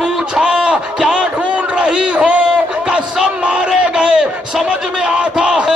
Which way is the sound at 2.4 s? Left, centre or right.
Right.